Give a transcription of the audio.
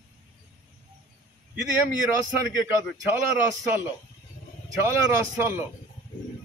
ఇది ఏం ఈ రాష్ట్రానికే కాదు, చాలా రాష్ట్రాల్లో.